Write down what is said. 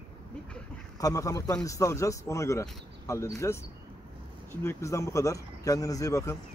Bitti. Kaymakamlıktan liste alacağız. Ona göre halledeceğiz. Şimdilik bizden bu kadar. Kendinize iyi bakın.